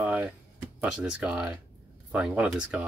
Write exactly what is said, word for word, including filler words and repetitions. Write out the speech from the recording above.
Bunch of this guy, playing one of this guy.